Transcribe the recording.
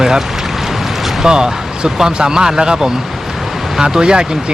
เลยครับ ก็สุดความสามารถแล้วครับผม หาตัวยากจริงๆ